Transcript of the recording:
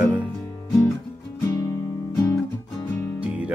D.